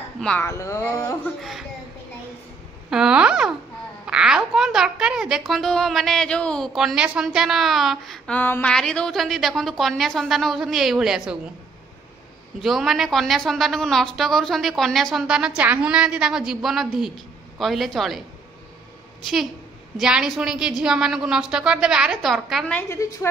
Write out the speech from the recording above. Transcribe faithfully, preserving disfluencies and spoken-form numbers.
ମାଲୋ, ହଁ, ଆଉ କ'ଣ ଦରକାର? ଦେଖନ୍ତୁ, ମାନେ ଯୋଉ କନ୍ୟା ସନ୍ତାନ ମାରି ଦଉଛନ୍ତି। ଦେଖନ୍ତୁ, କନ୍ୟା ସନ୍ତାନ ହଉଛନ୍ତି ଏଇଭଳିଆ ସବୁ। ଯେଉଁମାନେ କନ୍ୟା ସନ୍ତାନକୁ ନଷ୍ଟ କରୁଛନ୍ତି, କନ୍ୟା ସନ୍ତାନ ଚାହୁଁନାହାନ୍ତି, ତାଙ୍କ ଜୀବନ ଧିକ୍ କହିଲେ ଚଳେ। ଛି, ଜାଣି ଶୁଣିକି ଝିଅମାନଙ୍କୁ ନଷ୍ଟ କରିଦେବେ। ଆରେ ଦରକାର ନାହିଁ ଯଦି ଛୁଆ।